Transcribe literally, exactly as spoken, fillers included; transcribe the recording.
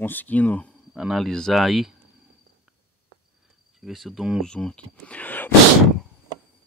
Conseguindo analisar aí. Deixa eu ver se eu dou um zoom aqui.